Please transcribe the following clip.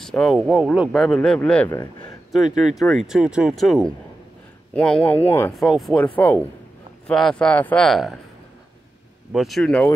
Oh, whoa, look, baby, 11 11 333 222 111 444 555. But you know,